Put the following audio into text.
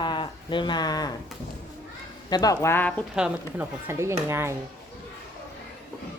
เดินมา แล้วบอกว่าพวกเธอมากินขนมของฉันได้ยังไง